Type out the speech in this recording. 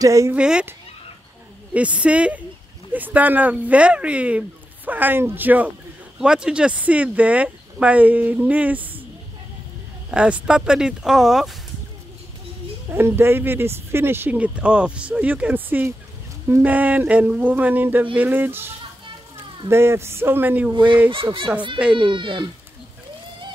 David, you see, he's done a very fine job. What you just see there, my niece started it off and David is finishing it off. So you can see men and women in the village, they have so many ways of sustaining them.